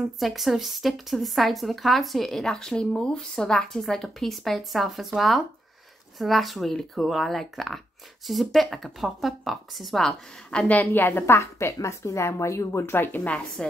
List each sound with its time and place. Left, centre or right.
0.2 s a woman's voice: centre
10.7 s a woman's voice: left
11.0 s a woman's voice: left
13.6 s a woman's voice: left